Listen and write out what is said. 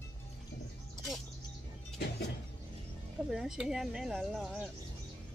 Có phải nó xe mẹ là.